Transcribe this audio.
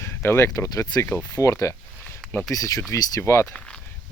Електротрицикл Forte на 1200 Вт.